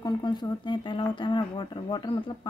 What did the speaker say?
कौन कौन से होते हैं? पहला होता है हमारा वाटर। वाटर मतलब।